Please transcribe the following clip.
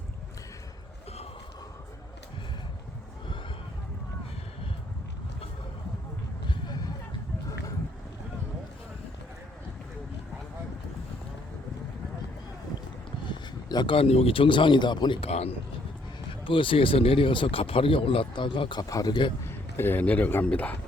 약간 여기 정상이다 보니까 버스에서 내려서 가파르게 올랐다가 가파르게 내려갑니다.